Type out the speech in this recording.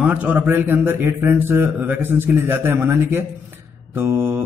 मार्च और अप्रैल के अंदर 8 फ्रेंड्स वैकेशन के लिए जाते हैं मनाली के। तो।